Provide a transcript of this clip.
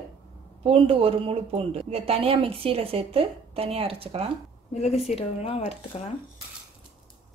பூண்டு ஒரு முழு பூண்டு. இதை தனியாக மிக்சியில் சேர்த்து தனியாக அரைச்சிக்கலாம். மிளகு சீரகம்லாம் வறுத்துக்கலாம்.